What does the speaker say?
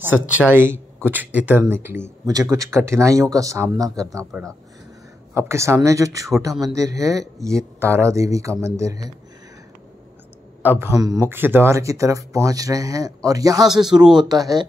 सच्चाई कुछ इतर निकली, मुझे कुछ कठिनाइयों का सामना करना पड़ा। आपके सामने जो छोटा मंदिर है ये तारा देवी का मंदिर है। अब हम मुख्य द्वार की तरफ पहुंच रहे हैं और यहाँ से शुरू होता है।